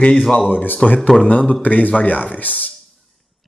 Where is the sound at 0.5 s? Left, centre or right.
Left.